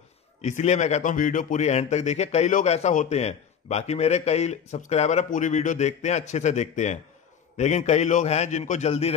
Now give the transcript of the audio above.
इसलिए मैं कहता हूँ वीडियो पूरी एंड तक देखिए। कई लोग ऐसा होते हैं, बाकी मेरे कई सब्सक्राइबर है पूरी वीडियो देखते हैं, अच्छे से देखते हैं, लेकिन कई लोग हैं जिनको जल्दी।